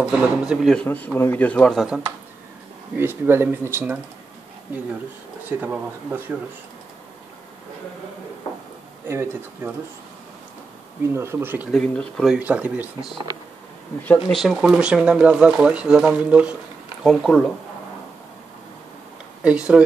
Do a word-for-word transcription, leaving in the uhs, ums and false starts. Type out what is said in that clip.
Hazırladığımızı biliyorsunuz. Bunun videosu var zaten. U S B belleğimizin içinden geliyoruz. Setup'a bas- basıyoruz. Evet'e tıklıyoruz. Windows'u bu şekilde Windows Pro'yu yükseltebilirsiniz. Yükseltme işlemi kurulum işleminden biraz daha kolay. Zaten Windows Home kurulu. Ekstra.